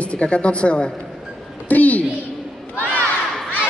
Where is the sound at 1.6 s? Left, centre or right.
Left.